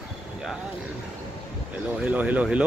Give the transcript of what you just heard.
Yan. Hello, hello, hello, hello.